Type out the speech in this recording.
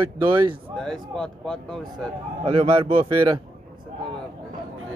82 10 4497. Valeu, Mário, boa feira. Você também. Bom dia.